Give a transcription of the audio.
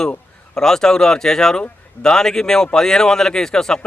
రాజ్ ఠాకూర్ గారు చేశారు. దానికి మేము 1500కి ఇసుక సప్లై.